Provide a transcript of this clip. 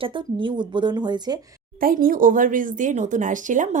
তো নিউ উদ্বোধন হয়েছে, তাই নিউ ওভারব্রিজ দিয়ে নতুন আসছিলাম।